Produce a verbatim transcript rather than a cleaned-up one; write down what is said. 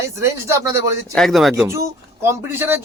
রেঞ্জটা আপনাদের বলে দিচ্ছি। একদম, একদম। কিছু কম্পিটিশনের।